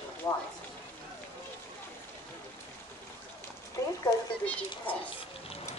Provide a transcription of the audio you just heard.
1. Please go to position 10.